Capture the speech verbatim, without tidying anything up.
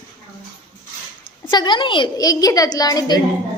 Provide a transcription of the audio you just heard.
सगळं नाही, एक घे त्यातलं आणि ते.